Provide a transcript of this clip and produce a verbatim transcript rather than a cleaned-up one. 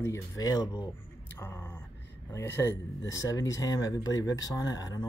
Available. Uh, like I said, the seventies ham, everybody rips on it. I don't know.